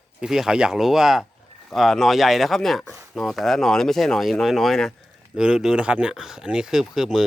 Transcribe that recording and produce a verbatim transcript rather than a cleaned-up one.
พี่ๆเขาอยากรู้ว่าเอ่อหน่อใหญ่นะครับเนี่ยหน่อแต่ละหน่อนี่ไม่ใช่หน่อน้อยๆนะดูดูดูนะครับเนี่ยอันนี้คืบคืบมือ